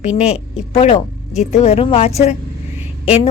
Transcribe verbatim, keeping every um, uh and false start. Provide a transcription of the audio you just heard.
പിന്നെ ഇപ്പോഴോ ജിത്ത് വെറും വാച്ചർ എന്ന്.